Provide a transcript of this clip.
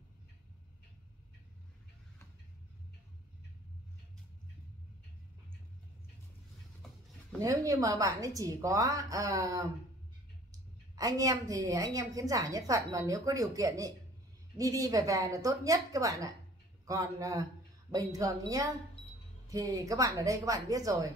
Nếu như mà bạn ấy chỉ có anh em thì anh em khiến giả nhất phận, mà nếu có điều kiện ý, đi đi về về là tốt nhất các bạn ạ. Còn bình thường nhá, thì các bạn ở đây các bạn biết rồi.